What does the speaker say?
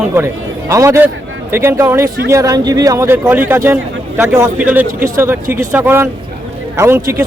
করে। আমাদের এখানকার অনেক সিনিয়র আইনজীবী আমাদের কলিগ আছেন, তাকে হসপিটালে চিকিৎসা করান এবং চিকিৎসা।